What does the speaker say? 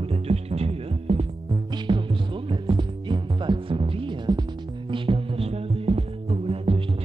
Oder durch die Tür. Ich komm durchs Stromnetz, jedenfalls zu dir. Ich komm durch Fernsehen oder durch die